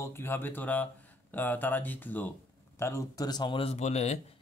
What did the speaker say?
কিভাবে তারা জিতলো? তার উত্তরে সমরেশ বলে,